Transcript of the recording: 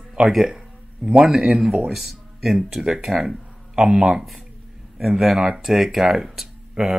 I get one invoice into the account a month, and then I take out